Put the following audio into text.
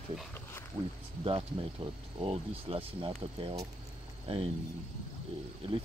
With that method, all this lacinato kale and a little.